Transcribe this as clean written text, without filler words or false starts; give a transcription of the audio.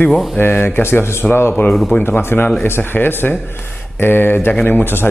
Que ha sido asesorado por el grupo internacional SGS, ya que no hay muchas.